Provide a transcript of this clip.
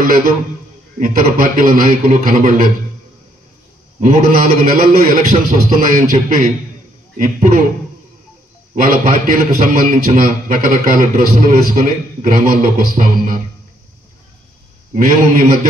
కనబడలేదు, ఇతర పార్టీల నాయకులు కనబడలేదు. 3-4 నెలల్లో ఎలక్షన్స్ వస్తున్నాయని చెప్పి ఇప్పుడు వాళ్ళ పార్టీలకు సంబంధించిన రకరకాల డ్రెస్సులు వేసుకుని గ్రామాల్లోకి వస్తా ఉన్నారు. మేము మీ మధ్య